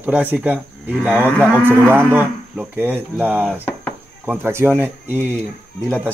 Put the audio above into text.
Torácica y la otra observando lo que es las contracciones y dilataciones.